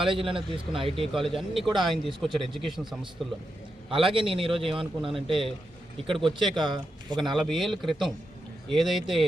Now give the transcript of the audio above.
కాలేజీలోనే తీసుకున్న IT college అన్నీ కూడా ఆయన తీసుకొచ్చారు ఎడ్యుకేషన్ సంస్థల్లో. అలాగే నేను ఈరోజు ఏమనుకున్నానంటే, ఇక్కడికి వచ్చాక ఒక 40 ఏళ్ళ క్రితం ఏదైతే